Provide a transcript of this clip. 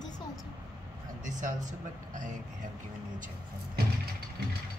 This also. And this also, but I have given you check from there.